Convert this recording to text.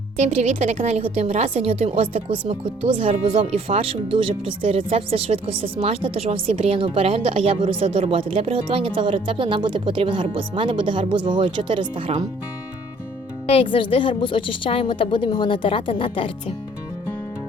Всім привіт! Ви на каналі Готуємо Раз. Сьогодні готуємо ось таку смакоту з гарбузом і фаршем. Дуже простий рецепт, все швидко, все смачно, тож вам всім приємного перегляду, а я беруся до роботи. Для приготування цього рецепту нам буде потрібен гарбуз. У мене буде гарбуз вагою 400 грам. Та, як завжди, гарбуз очищаємо та будемо його натирати на терці.